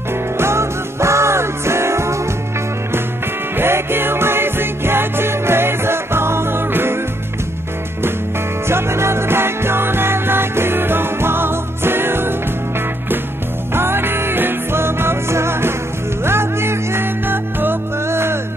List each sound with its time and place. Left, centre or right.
0.4 s music: right
3.5 s music: right
8.6 s music: right
13.7 s music: right